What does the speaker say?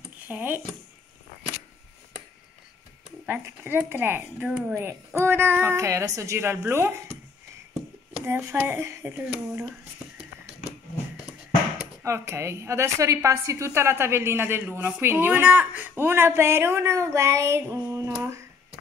Ok. 4, 3, 2, 1. Ok, adesso gira il blu. Devo fare l'1. Ok, adesso ripassi tutta la tabellina dell'1. Quindi 1 per 1 uguale 1.